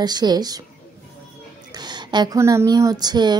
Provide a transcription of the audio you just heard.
শেষ। এখন আমি হচ্ছে।